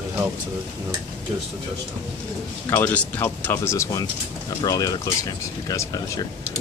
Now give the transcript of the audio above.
It helped to get us to a touchdown. Kyler, just how tough is this one after all the other close games you guys have had this year?